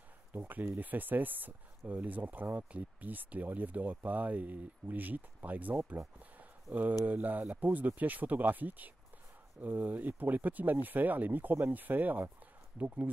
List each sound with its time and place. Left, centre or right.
0.3 s speech: right